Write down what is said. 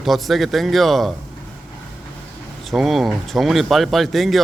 더 세게 당겨. 정훈이 빨리빨리 당겨.